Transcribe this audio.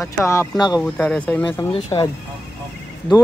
अच्छा अपना कबूतर है, सही मैं समझे शायद दूर।